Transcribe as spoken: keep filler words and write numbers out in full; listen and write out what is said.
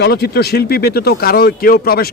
চলচ্চিত্র শিল্পী ব্যতীত কারো কেউ প্রবেশ।